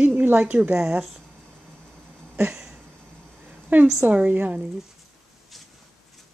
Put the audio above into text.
Didn't you like your bath? I'm sorry, honey.